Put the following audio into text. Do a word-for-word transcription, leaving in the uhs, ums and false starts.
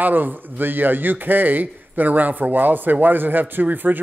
Out of the uh, U K, been around for a while. Say, why does it have two refrigerators?